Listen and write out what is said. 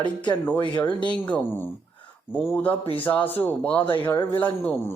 படிக்க நோய்கள் நீங்கும். பூத பிசாசு உபாதைகள் விலங்கும்.